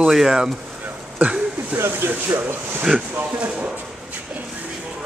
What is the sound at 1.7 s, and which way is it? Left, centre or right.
Speech, right.